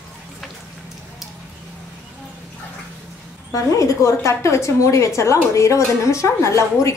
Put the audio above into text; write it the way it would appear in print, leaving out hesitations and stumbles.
பாருங்க, இதுக்கு ஒரு தட்டு வச்சு மூடி வச்சிடலாம். ஒரு 20 நிமிஷம் நல்லா ஊறி.